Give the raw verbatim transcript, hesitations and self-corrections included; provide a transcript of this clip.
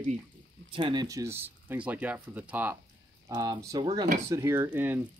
Maybe ten inches, things like that for the top. Um, so we're gonna sit here and